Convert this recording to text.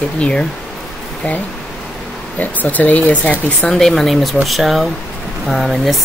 Here. Okay. Yep. So today is Happy Sunday. My name is Roshell, and this